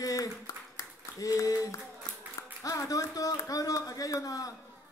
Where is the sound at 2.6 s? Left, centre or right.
Left.